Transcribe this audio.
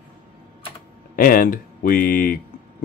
And we,